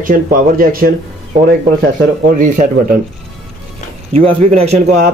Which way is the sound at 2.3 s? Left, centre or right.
Right.